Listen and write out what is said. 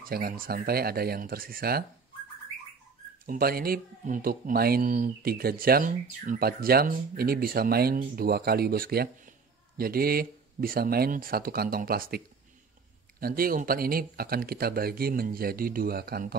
Jangan sampai ada yang tersisa. Umpan ini untuk main 3 jam, 4 jam, ini bisa main 2 kali bosku ya. Jadi bisa main satu kantong plastik. Nanti umpan ini akan kita bagi menjadi 2 kantong.